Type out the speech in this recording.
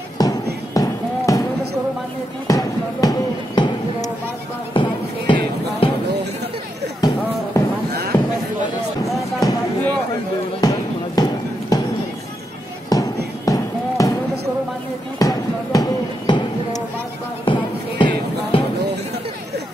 मैं निवेदन करूँ माननीय चीफ जज महोदय से कि वो मार्च पास्ट। और कलाकार साथियों, मैं निवेदन करूँ माननीय चीफ जज महोदय से कि वो मार्च पास्ट।